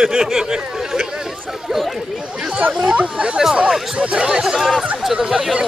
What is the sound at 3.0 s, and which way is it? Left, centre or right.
Speech, right.